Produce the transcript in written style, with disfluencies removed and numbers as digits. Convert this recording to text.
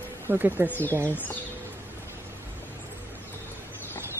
Look at this, you guys.